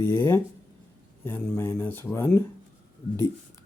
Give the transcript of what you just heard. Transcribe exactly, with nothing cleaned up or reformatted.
A n minus one d.